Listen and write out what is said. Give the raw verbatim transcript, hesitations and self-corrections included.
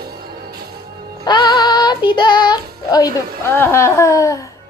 Ah, tidak. Oh, hidup. Ah.